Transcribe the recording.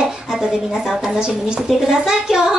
後で皆さんお楽しみにしててください。今日は。